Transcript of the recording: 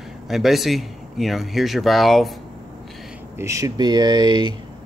And basically, you know, here's your valve. It should be a